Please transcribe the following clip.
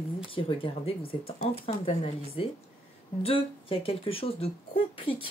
Vous qui regardez, vous êtes en train d'analyser. Deux, il y a quelque chose de compliqué.